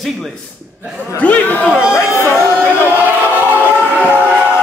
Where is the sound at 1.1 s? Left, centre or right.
Left.